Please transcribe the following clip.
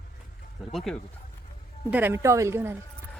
तरी पण खेळतो. धरा, मी टॉवेल घेऊन आले.